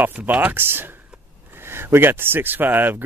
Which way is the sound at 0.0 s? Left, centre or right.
Right.